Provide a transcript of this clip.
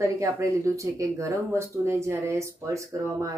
તરીકે આપણે લીધું છે કે ગરમ વસ્તુને જ્યારે સ્પર્શ કરવામાં આવે.